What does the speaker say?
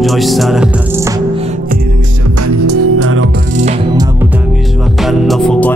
جاش سر خطه. دیر می‌شه ولی برا من نه، نبودم هیچ وقت خلاف و با.